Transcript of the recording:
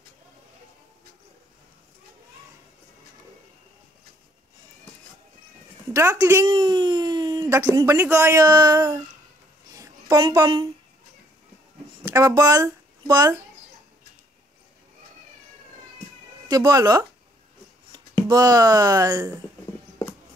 डकलिङ, डकलिङ पनि गयो। पम पम। अब बल, बल, त्यो बल हो, बल।